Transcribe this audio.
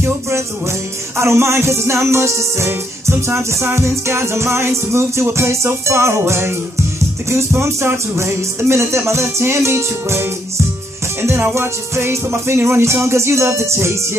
Your breath away. I don't mind 'cause there's not much to say. Sometimes the silence guides our minds to move to a place so far away. The goosebumps start to raise the minute that my left hand meets your waist. And then I watch your face, put my finger on your tongue 'cause you love the taste. Yeah.